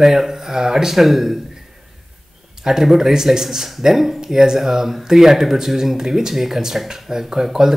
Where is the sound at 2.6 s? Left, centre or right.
Centre.